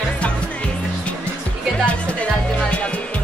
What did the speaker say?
Ahora estamos aquí. ¿Y qué tal se te da el tema de la pintura?